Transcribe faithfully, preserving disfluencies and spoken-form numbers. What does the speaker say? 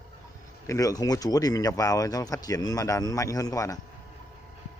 Cái lượng không có chúa thì mình nhập vào cho nó phát triển mà đàn mạnh hơn các bạn ạ.